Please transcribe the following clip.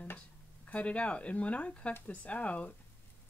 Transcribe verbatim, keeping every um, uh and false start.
Cut it out. And when I cut this out,